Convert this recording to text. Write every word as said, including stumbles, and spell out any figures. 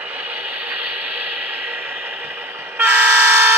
(no speech)